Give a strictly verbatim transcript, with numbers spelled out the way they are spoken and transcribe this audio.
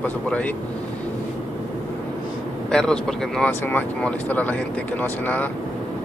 Pasó por ahí. Perros, porque no hacen más que molestar a la gente que no hace nada.